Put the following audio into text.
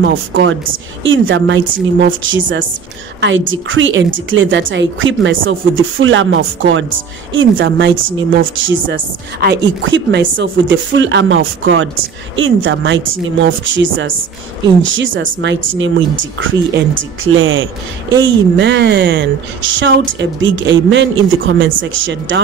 Of God in the mighty name of Jesus. I decree and declare that I equip myself with the full armor of God in the mighty name of Jesus. I equip myself with the full armor of God in the mighty name of Jesus. In Jesus' mighty name we decree and declare. Amen. Shout a big amen in the comment section down.